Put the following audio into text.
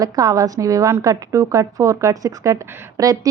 కావాల్సినవి 1 cut, 2 cut, 4 cut, 6 cut ప్రతి.